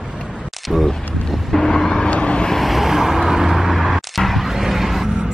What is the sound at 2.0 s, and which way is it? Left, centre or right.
Vehicle, left.